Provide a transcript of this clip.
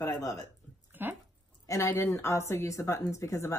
But I love it. Okay. And I didn't also use the buttons because the